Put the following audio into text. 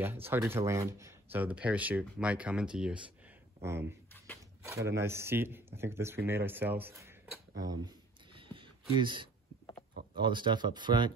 It's harder to land, so the parachute might come into use. Got a nice seat. I think this we made ourselves. Here's all the stuff up front.